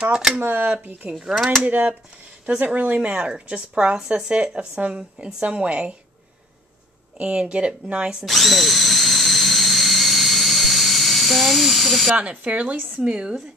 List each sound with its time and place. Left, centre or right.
0.0 s speech: centre
0.4 s speech: right
1.3 s speech: centre
1.6 s a woman's voice: right
7.2 s a woman's voice: right
8.3 s drill: centre
12.2 s a woman's voice: right